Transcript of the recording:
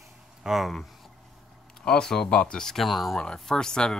Also about the skimmer, when I first set it